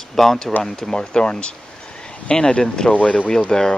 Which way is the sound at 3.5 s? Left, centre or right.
Centre.